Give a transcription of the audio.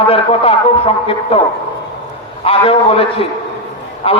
আমাদের কথা খুব সংক্ষিপ্ত, আগেও বলেছি।